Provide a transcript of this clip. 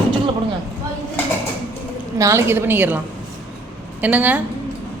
ஃப்ரிட்ஜுக்குள்ளே போடுங்க. நாளைக்கு இது பண்ணிக்கிறலாம். என்னங்க?